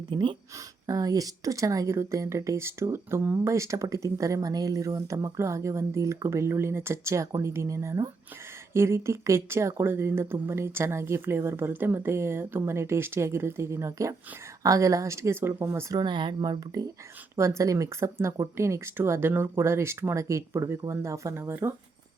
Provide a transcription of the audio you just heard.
ಇದ್ದೀನಿ. ಎಷ್ಟು ಚೆನ್ನಾಗಿರುತ್ತೆ ಅಂದರೆ ಟೇಸ್ಟು ತುಂಬ ಇಷ್ಟಪಟ್ಟು ತಿಂತಾರೆ ಮನೆಯಲ್ಲಿರುವಂಥ ಮಕ್ಕಳು. ಹಾಗೆ ಒಂದು ಇಲ್ಕು ಬೆಳ್ಳುಳ್ಳಿನ ಚಚ್ಚಿ ಹಾಕ್ಕೊಂಡಿದ್ದೀನಿ ನಾನು. ಈ ರೀತಿ ಕೆಚ್ಚಿ ಹಾಕೊಳ್ಳೋದ್ರಿಂದ ತುಂಬಾ ಚೆನ್ನಾಗಿ ಫ್ಲೇವರ್ ಬರುತ್ತೆ ಮತ್ತು ತುಂಬಾ ಟೇಸ್ಟಿಯಾಗಿರುತ್ತೆ ತಿನ್ನೋಕ್ಕೆ. ಹಾಗೆ ಲಾಸ್ಟ್ಗೆ ಸ್ವಲ್ಪ ಮೊಸರನ್ನ ಆ್ಯಡ್ ಮಾಡಿಬಿಟ್ಟು ಒಂದ್ಸಲ ಮಿಕ್ಸಪ್ನ ಕೊಟ್ಟು ನೆಕ್ಸ್ಟು ಅದನ್ನು ಕೂಡ ರೆಸ್ಟ್ ಮಾಡೋಕ್ಕೆ ಇಟ್ಬಿಡಬೇಕು ಒಂದು ಹಾಫ್ ಆನ್ ಅವರು.